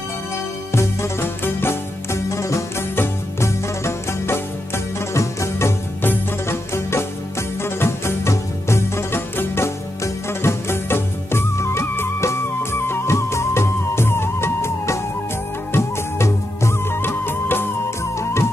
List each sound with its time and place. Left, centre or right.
0.7 s music: left
3.0 s music: left
5.1 s music: left
6.5 s music: left
17.0 s music: left
18.2 s music: left